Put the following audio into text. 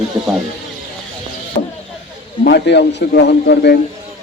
হতে পারে। মাঠে অংশগ্রহণ করবেন।